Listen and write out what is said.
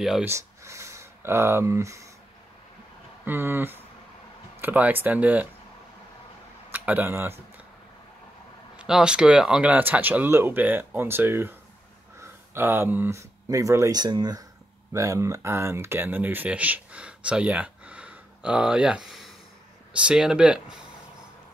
Videos. Could I extend it? I don't know. No, screw it. I'm going to attach a little bit onto me releasing them and getting the new fish. So yeah. Yeah. See you in a bit.